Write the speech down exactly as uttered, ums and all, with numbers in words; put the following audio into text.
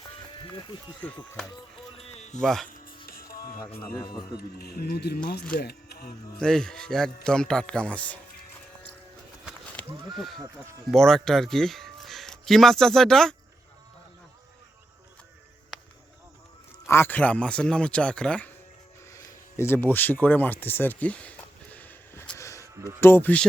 বাহ, নদীর মাছ দেখ। এই একদম টাটকা মাছ, বড় একটা আর কি। কি মাছ চাচা এটা? আখড়া, মাছের নাম হচ্ছে আখড়া। এই যে বড়শি করে মারতেছে আর কি, টোপ হিসেবে।